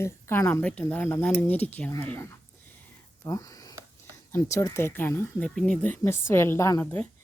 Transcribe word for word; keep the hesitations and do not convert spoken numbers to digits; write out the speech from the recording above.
കാണാൻ പറ്റും. കണ്ടോ, നനഞ്ഞിരിക്കുകയാണ് നല്ലോണം. അപ്പോൾ നനച്ചു കൊടുത്തേക്കാണ്. പിന്നെ ഇത് മിസ് വേൾഡാണത്.